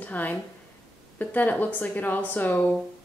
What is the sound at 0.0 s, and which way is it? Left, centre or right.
A woman's voice, left.